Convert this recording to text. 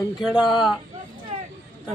Sankheda.